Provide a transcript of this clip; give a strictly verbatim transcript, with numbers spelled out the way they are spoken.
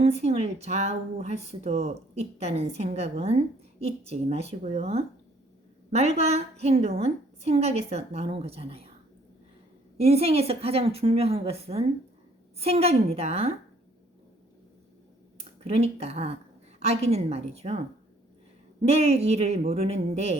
평생을 좌우할 수도 있다는 생각은 잊지 마시고요. 말과 행동은 생각에서 나오는 거잖아요. 인생에서 가장 중요한 것은 생각입니다. 그러니까 아기는 말이죠. 내일 일을 모르는데.